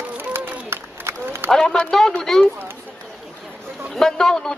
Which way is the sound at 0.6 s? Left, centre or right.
Right.